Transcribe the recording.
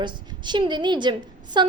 Şimdi Nil'cim sana